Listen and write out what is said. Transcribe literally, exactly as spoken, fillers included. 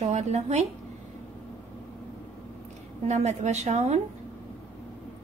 አለሁኝ እና መጥበሻውን።